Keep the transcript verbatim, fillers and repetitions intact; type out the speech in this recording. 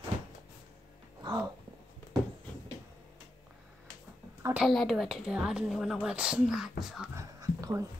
Oh. I'll tell Edward to do it. I don't even know where the snacks are going.